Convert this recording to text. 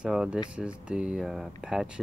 So this is the patches.